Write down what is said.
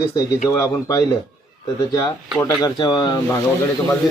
दिसतंय की जवळ आपण पाहिलं तर त्याच्या पोटाकडच्या भागाकडे तुम्हाला.